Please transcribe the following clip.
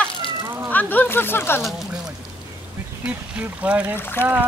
अंधुन सुसुर कर टिप बरसा।